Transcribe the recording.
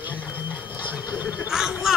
Allah.